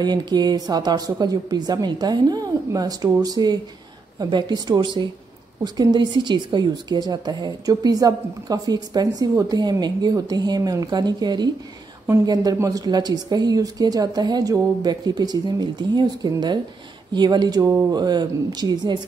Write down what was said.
यानी कि 700-800 का जो पिज़्ज़ा मिलता है ना स्टोर से, बेकरी स्टोर से, उसके अंदर इसी चीज़ का यूज़ किया जाता है। जो पिज़्ज़ा काफ़ी एक्सपेंसिव होते हैं, महंगे होते हैं, मैं उनका नहीं कह रही, उनके अंदर मोज़रेला चीज़ का ही यूज़ किया जाता है। जो बेकरी पे चीज़ें मिलती हैं उसके अंदर ये वाली जो चीज़ है।